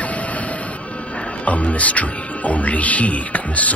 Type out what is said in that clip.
A mystery only he can solve.